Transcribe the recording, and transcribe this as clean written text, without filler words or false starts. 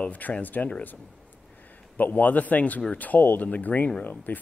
Transgenderism. But one of the things we were told in the green room